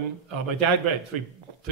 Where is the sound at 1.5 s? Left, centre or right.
Right.